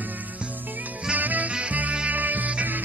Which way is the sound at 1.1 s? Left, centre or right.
Right.